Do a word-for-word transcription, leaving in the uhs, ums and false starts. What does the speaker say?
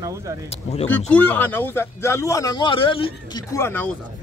Kikuyu anauza, Jaluo anang'oa reli, Kikuyu anauza.